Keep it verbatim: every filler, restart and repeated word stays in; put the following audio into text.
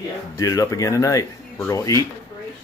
Did it up again tonight. We're gonna eat.